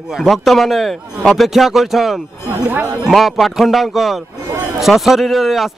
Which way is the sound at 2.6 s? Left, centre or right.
Right.